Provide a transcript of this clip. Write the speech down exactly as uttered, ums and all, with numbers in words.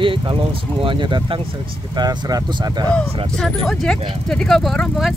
Kalau semuanya datang sekitar seratus ada. seratus, seratus ojek. Ya. Jadi kalau bawa rombongan.